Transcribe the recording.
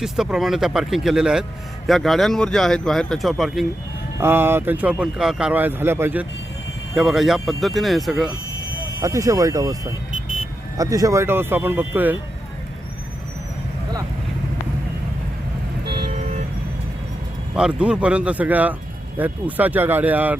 शिस्तप्रमाणे त्या पार्किंग केलेल्या आहेत. या गाड्यांवर ज्या आहेत बाहेर, त्याच्यावर पार्किंग, त्यांच्यावर पण कारवाया झाल्या पाहिजेत. हे बघा, या पद्धतीने हे सगळं अतिशय वाईट अवस्था आहे, अतिशय वाईट अवस्था आपण बघतोय. फार दूरपर्यंत सगळ्या यात ऊसाच्या गाड्या.